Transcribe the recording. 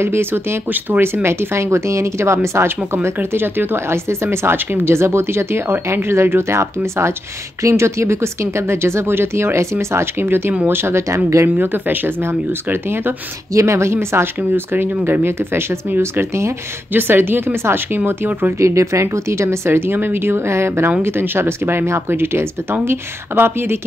Base होते हैं, कुछ थोड़े से मैटिफाइंग होते हैं, यानी कि जब आप मसाज मुकम्मल करते जाते हो तो आहिस्ते आहिस्ते मसाज क्रीम जज़ब होती जाती है और एंड रिजल्ट जो होता है आपकी मसाज क्रीम जो होती है बिल्कुल स्किन के अंदर जज़ब हो जाती है। और ऐसी मसाज क्रीम जो होती है most of the time गर्मियों के फेशियल्स में हम यूज़ करते हैं। तो ये मैं वही massage cream use कर रही हूँ जो हम गर्मियों के फेशियल्स में यूज़ करते हैं। जो सर्दियों की मसाज क्रीम होती है वो टोटली डिफरेंट होती है। जब मैं सर्दियों में वीडियो बनाऊँगी तो इंशाअल्लाह उसके बारे में आपको डिटेल्स बताऊँगी। अब आप ये देखिए।